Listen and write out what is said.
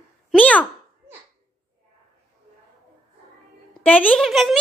¡Mío! ¡Te dije que es mío!